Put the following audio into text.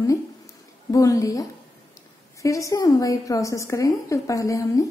हमने बुन लिया। फिर से हम वही प्रोसेस करेंगे जो पहले हमने।